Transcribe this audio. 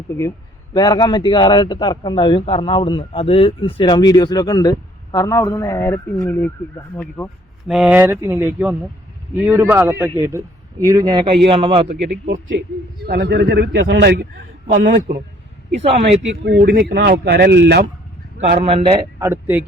നിൽക്കുകയും വേറെ കമ്മിറ്റിക്കാരായിട്ട് തർക്കം ഉണ്ടാവുകയും കർണ അവിടുന്ന്, അത് ഇൻസ്റ്റാഗ്രാം വീഡിയോസിലൊക്കെ ഉണ്ട്, കർണ അവിടുന്ന് നേരെ പിന്നിലേക്ക്, ഇതാ നോക്കിക്കോ, നേരെ പിന്നിലേക്ക് വന്ന് ഈ ഒരു ഭാഗത്തൊക്കെ ആയിട്ട്, ഈ ഒരു ഞാൻ കൈ കാണുന്ന ഭാഗത്തൊക്കെ ആയിട്ട് കുറച്ച് സ്ഥലം ചെറിയ ചെറിയ വ്യത്യാസങ്ങളുണ്ടായിരിക്കും, വന്ന് നിൽക്കണു. ഈ സമയത്ത് ഈ കൂടി നിൽക്കുന്ന ആൾക്കാരെല്ലാം കർണന്റെ അടുത്തേക്ക്.